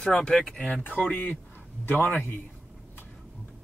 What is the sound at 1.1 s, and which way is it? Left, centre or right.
A man's voice, left.